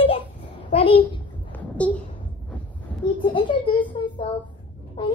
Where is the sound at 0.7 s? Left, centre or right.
Left.